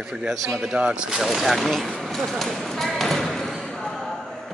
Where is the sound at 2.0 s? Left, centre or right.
Centre.